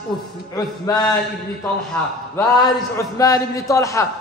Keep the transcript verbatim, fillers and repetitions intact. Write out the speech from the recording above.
Uthman ibn Talha? Waar is Uthman ibn Talha?